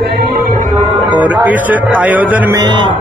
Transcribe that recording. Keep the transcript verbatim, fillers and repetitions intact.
और इस आयोजन में।